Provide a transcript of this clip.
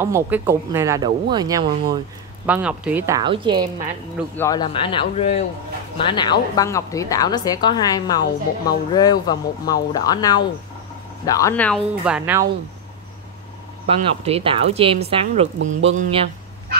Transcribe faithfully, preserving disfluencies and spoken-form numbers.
Một cái cục này là đủ rồi nha mọi người. Băng ngọc thủy tảo cho em, mã được gọi là mã não rêu. Mã não băng ngọc thủy tảo nó sẽ có hai màu, một màu rêu và một màu đỏ nâu. Đỏ nâu và nâu. Băng ngọc thủy tảo cho em sáng rực bừng bừng nha.